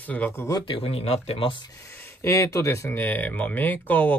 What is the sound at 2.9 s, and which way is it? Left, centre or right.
Speech, left.